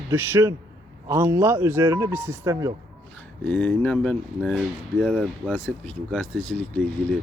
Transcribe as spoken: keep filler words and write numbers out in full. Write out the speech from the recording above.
Düşün, anla üzerine bir sistem yok. Ee, inan ben e, bir ara bahsetmiştim gazetecilikle ilgili.